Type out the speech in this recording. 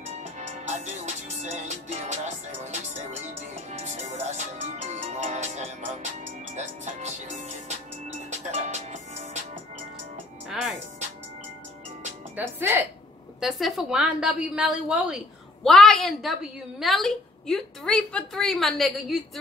I did what you say and you did what I say. When he say what he did, you say what I say, you did. You know what I'm saying, bro? That's the type of shit we get. All right. That's it. That's it for YNW Melly Wody. YNW Melly, you 3 for 3, my nigga. You